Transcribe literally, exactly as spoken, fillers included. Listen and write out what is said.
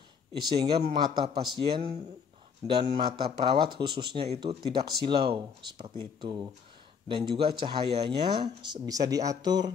sehingga mata pasien dan mata perawat khususnya itu tidak silau seperti itu. Dan juga cahayanya bisa diatur.